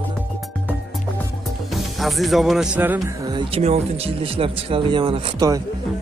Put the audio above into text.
Aziz obunachilarim, 2006-yilda ishlab chiqarilgan mana Xitoy.